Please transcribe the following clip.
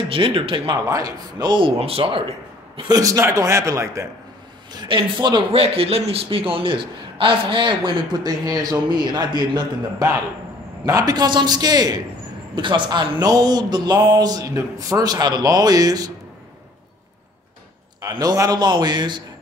Gender take my life. No, I'm sorry. It's not going to happen like that. And for the record, let me speak on this. I've had women put their hands on me and I did nothing about it. Not because I'm scared. Because I know the laws, the first how the law is. I know how the law is.